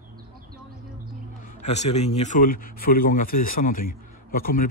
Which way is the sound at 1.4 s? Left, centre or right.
Left.